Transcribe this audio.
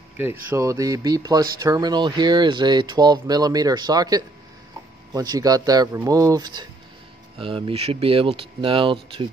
Okay, so the B plus terminal here is a 12 millimeter socket. Once you got that removed, you should be able to now to